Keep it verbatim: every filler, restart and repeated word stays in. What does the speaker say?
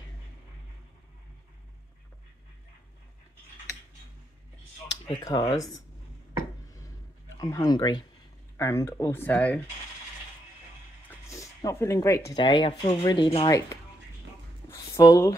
Because I'm hungry and also not feeling great today. I feel really like full.